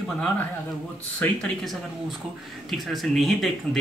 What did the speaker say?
बना रहा है, अगर वो सही तरीके से अगर वो उसको ठीक तरह से नहीं